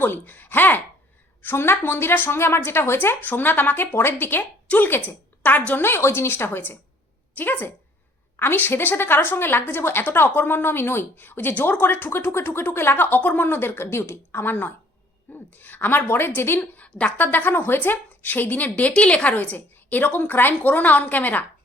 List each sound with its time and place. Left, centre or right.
0.0 s a woman's voice: left
5.8 s a woman's voice: left
17.2 s a woman's voice: left